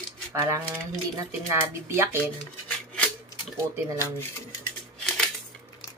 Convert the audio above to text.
Parang hindi natin nabibiyakin. Dukutin na lang natin.